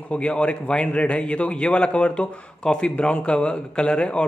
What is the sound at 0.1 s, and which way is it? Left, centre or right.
Speech, left.